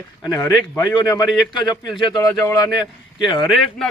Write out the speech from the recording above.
અને હરેક ભાઈઓને અમારી એક જ અપીલ છે તળાજાવાળાને કે હરેકના.